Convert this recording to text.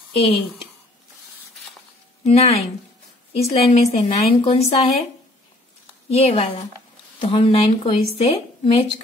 8, 9। इस लाइन में से 9 कौन सा है? ये वाला, तो हम 9 को इससे मैच।